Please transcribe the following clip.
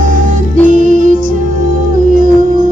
Birthday to you.